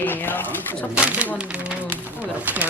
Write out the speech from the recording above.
첫 번째 건도 꼭 이렇게.